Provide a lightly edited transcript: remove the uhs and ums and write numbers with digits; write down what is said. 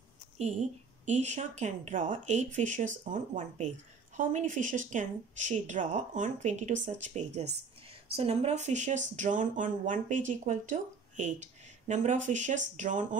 E. Isha can draw 8 fishes on one page. How many fishes can she draw on 22 such pages? So number of fishes drawn on one page equal to 8. Number of fishes drawn on